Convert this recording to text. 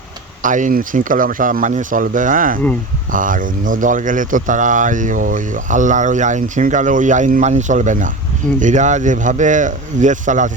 আইন শৃঙ্খলা মানিয়ে চলবে, হ্যাঁ। আর অন্য দল গেলে তো তারা ওই আল্লাহর ওই আইন শৃঙ্খলা ওই আইন মানিয়ে চলবে না। এরা যেভাবে দেশ চালাচ্ছে।